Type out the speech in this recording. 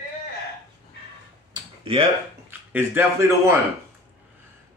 Yep, it's definitely the one.